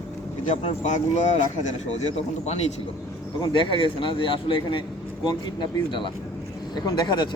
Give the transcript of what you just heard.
এই যে আপনার পাগুলা রাখা যায় না সহজে, তখন তো পানিই ছিল, তখন দেখা গেছে না যে আসলে এখানে কংক্রিট না পিচ ঢালা, এখন দেখা যাচ্ছে।